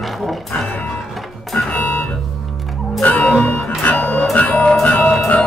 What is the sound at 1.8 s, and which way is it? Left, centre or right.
Music, left.